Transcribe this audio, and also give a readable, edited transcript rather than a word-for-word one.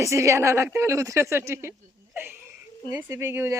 JCB आणावं लागते मला उतरासाठी. जेसीबी घेऊन.